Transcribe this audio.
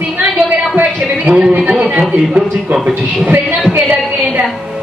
Singa njogera ku ekyo emibiri We will go for a dating competition. Ffenna tugenda genda.